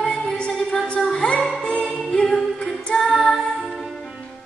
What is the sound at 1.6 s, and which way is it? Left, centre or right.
Music, centre.